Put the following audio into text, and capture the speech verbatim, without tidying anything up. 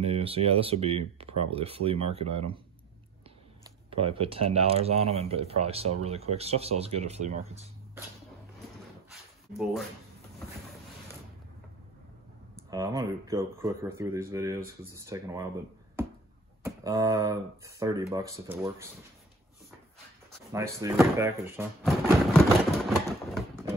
New. So yeah, this would be probably a flea market item. Probably put ten dollars on them and it probably sell really quick. Stuff sells good at flea markets. Bullet. Uh, I'm gonna go quicker through these videos because it's taking a while, but uh, thirty bucks if it works. Nicely repackaged, huh? Yeah,